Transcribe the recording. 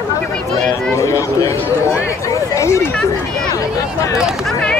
And loading up the next one. 83.